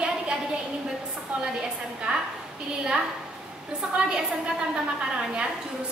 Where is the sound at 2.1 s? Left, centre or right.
Centre.